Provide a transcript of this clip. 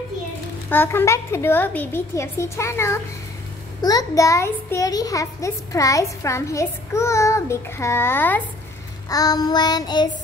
Welcome back to Duo BBTFC channel. Look guys, Thierry have this prize from his school because when is